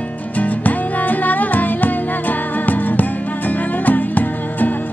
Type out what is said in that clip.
(no speech)